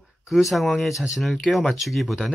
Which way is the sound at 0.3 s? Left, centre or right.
Centre.